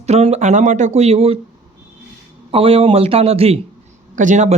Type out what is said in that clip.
ત્રણ આના માટે કોઈ એવો અવયવો મળતા નથી કે જેના.